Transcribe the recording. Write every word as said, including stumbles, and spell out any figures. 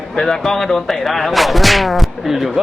เป็นตากล้องก็โดนเตะได้ครับผม อยู่ๆก็